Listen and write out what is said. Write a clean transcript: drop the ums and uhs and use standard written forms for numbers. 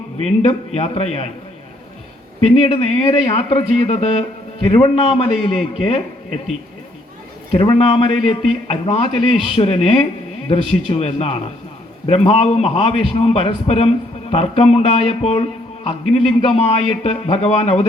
വീണ്ടും യാത്രയായി. പിന്നീട് നേരെ യാത്ര ചെയ്തത് തിരുവണ്ണാമലയിലേക്ക് എത്തി. തിരുവണ്ണാമലയിലെത്തി അരുണാചലേശ്വരനെ ദർശിച്ചു എന്നാണ്. ബ്രഹ്മാവും മഹാവിഷ്ണുവും പരസ്പരം തർക്കമുണ്ടായപ്പോൾ അഗ്നിലിംഗമായിട്ട് ഭഗവാൻ.